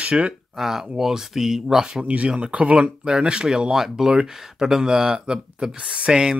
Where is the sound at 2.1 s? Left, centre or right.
Right.